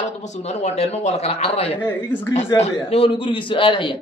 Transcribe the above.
Ma sugna, anigu waa dheelmo, waa la kala cararaya. Nin walba gurigiisu aadaya.